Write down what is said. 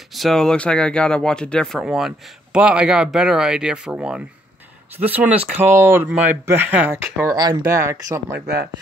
So it looks like I gotta watch a different one. But I got a better idea for one. So this one is called My Back, or I'm Back, something like that.